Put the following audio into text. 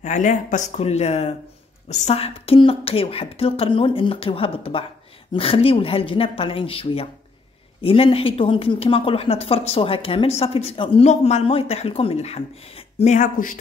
علاه؟ parce que الصح كي نقيو حبه القرنون نقيوها بالطبع، نخليو لها الجناب طالعين شوية. الا نحيتوهم كيما نقولوا حنا تفرطسوها كامل صافي، normalement يطيح لكم من اللحم. mais هاكو.